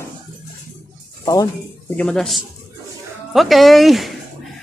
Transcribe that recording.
Paon, medyo madulas. Okay.